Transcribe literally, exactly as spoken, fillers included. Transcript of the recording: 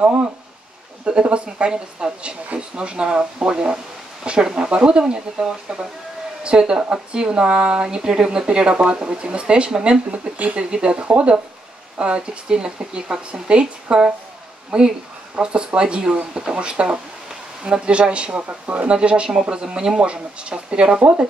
Но этого станка недостаточно, то есть нужно более обширное оборудование для того, чтобы все это активно, непрерывно перерабатывать. И в настоящий момент мы какие-то виды отходов э, текстильных, такие как синтетика, мы их просто складируем, потому что надлежащего, как бы, надлежащим образом мы не можем это сейчас переработать.